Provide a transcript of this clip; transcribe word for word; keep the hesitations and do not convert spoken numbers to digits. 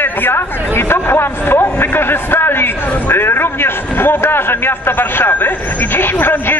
Media i to kłamstwo wykorzystali również włodarze miasta Warszawy i dziś urządzili.